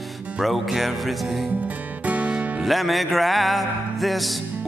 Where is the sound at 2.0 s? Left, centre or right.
Right.